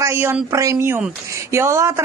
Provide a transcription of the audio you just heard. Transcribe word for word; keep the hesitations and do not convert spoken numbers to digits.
Rayon premium. Ya Allah.